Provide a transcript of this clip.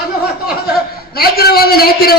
வாங்க, நாய்க்கிற வாங்க, நாய்க்கிற.